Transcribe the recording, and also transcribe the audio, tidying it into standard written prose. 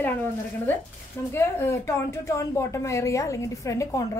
വന്നിരിക്കുന്നത്. നമുക്ക് tone to tone bottom wear ചെയ്യുക, അല്ലെങ്കിൽ ഡിഫറെന്റ് കോൺട്രാസ്റ്റ്.